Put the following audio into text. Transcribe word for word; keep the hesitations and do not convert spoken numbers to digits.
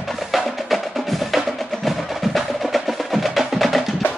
(no speech)